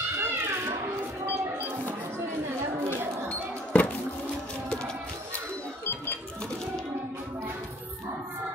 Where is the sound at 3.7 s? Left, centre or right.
Left.